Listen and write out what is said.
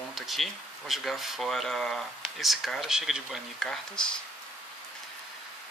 Ponto aqui. Vou jogar fora esse cara, chega de banir cartas.